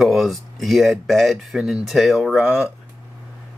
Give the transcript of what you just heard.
Because he had bad fin and tail rot.